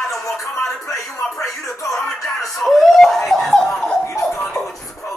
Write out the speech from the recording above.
No more. Come out and play. You my prey. You the goat. I'm a dinosaur. Hey, that's normal. You just gonna do what you supposed.